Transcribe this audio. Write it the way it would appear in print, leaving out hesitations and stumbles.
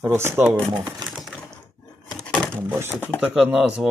Розставимо. Бачите, тут така назва.